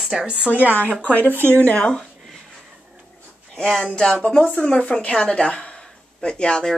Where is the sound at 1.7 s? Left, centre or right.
Centre.